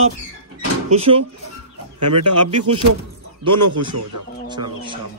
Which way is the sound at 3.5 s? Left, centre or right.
Right.